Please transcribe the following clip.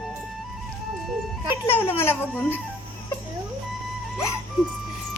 काय लावलं मला बघून?